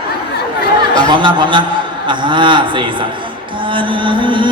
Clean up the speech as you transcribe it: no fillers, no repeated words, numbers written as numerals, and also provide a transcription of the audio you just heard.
อ่ะพร้อมนะพร้อมนะอ่ะ5 4 3กัน